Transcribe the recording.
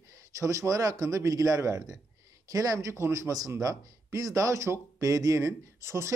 Çalışmaları hakkında bilgiler verdi. Kelemci konuşmasında biz daha çok belediyenin sosyal